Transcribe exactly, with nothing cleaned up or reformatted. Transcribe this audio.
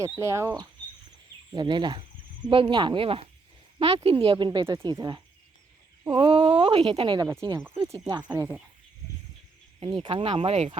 ร็จแล้ว แบบนี้ล่ะ เบิ่งยากเลยว่ะ มาขึ้นเดียวเป็นไปตัวทีเถอะ โอ้ยเฮ็ดจังไดล่ะบัดทีนี้คือจิตยากขนาดนี้ อันนี้ครั้งน้ำบ่ได้